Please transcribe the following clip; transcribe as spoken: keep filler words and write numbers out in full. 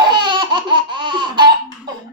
(no speech)